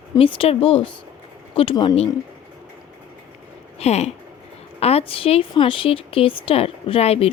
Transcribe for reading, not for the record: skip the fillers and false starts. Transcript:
Mister Bose, good morning. হ্যাঁ, আজ সেই ফাঁসির কেসটার রায়।